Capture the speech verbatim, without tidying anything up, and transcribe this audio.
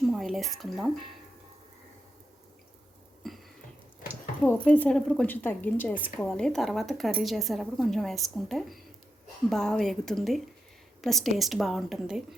Oil వేసుకుందాం. పోపు వేసేటప్పుడు కొంచెం తగ్గించి వేసుకోవాలి. తర్వాత కర్రీ చేసేటప్పుడు కొంచెం వేసుకుంటే బాగా వేగుతుంది, ప్లస్ టేస్ట్ బాగుంటుంది.